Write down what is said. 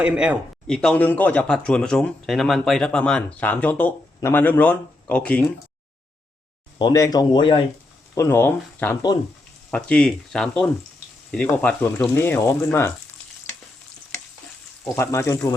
ml อีกเตาหนึ่งก็จะผัดส่วนผสมใช้น้ำมันไปสักประมาณ 3 ช้อนโต๊ะ น้ำมันเริ่มร้อนก็เอาขิง หอมแดงสองหัวใหญ่ ต้นหอม 3 ต้น ผักชี 3 ต้น ทีนี้ก็ผัดส่วนผสมนี้ให้หอมขึ้นมา ก็ผัดมาจนส่วน